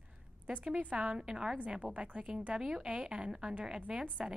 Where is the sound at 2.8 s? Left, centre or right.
Right.